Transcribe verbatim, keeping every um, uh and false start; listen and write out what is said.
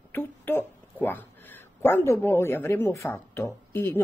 Tutto qua. Quando poi avremo fatto i